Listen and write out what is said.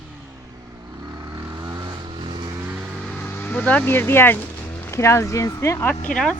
Bu da bir diğer kiraz cinsi. Ak kiraz.